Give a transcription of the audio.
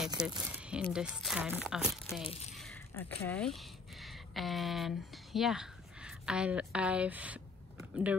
In this time of day. Okay, and yeah, I've the